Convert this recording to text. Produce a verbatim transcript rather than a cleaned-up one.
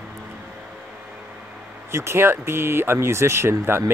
You can't be a musician that